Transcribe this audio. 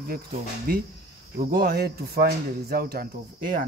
Vector of B. We go ahead to find the resultant of A.